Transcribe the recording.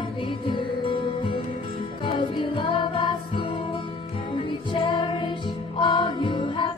We do. 'Cause we love our school and we cherish all you have.